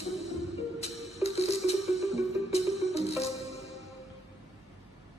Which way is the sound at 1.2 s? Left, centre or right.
Centre.